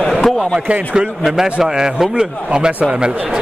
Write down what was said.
God amerikansk øl med masser af humle og masser af malt.